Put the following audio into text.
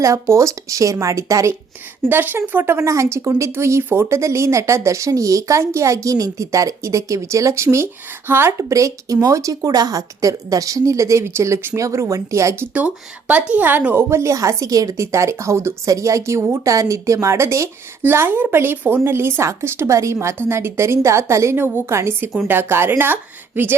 Post share ಮಾಡಿದ್ದಾರೆ. ದರ್ಶನ್ ಫೋಟೋವನ್ನು ಹಂಚಿಕೊಂಡಿದ್ದು, ಈ ಫೋಟೋದಲ್ಲಿ ನಟ ದರ್ಶನ್ ಏಕಾಂಗಿಯಾಗಿ ನಿಂತಿದ್ದಾರೆ. ಇದಕ್ಕೆ ವಿಜಯಲಕ್ಷ್ಮಿ heart break emoji ಕೂಡ ಹಾಕಿದ್ದರು. ದರ್ಶನ್ ಇಲ್ಲದೆ ವಿಜಯಲಕ್ಷ್ಮಿ ಅವರು ಒಂಟಿಯಾಗಿದ್ದು, ಪತಿಯ ನೋವಲ್ಲಿ ಹಾಸಿಗೆ ಹಿಡಿದಿದ್ದಾರೆ. ಹೌದು, ಸರಿಯಾಗಿ ಊಟ ನಿದ್ದೆ ಮಾಡದೆ ಲಾಯರ್ ಬಳಿ ಫೋನ್ನಲ್ಲಿ ಸಾಕಷ್ಟು ಬಾರಿ ಮಾತನಾಡಿದ್ದರಿಂದ ತಲೆನೋವು ಕಾಣಿಸಿಕೊಂಡ ಕಾರಣ ವಿಜಯ.